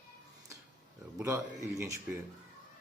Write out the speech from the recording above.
Bu da ilginç bir.